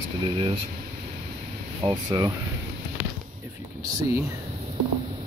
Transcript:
It is. Also, if you can see,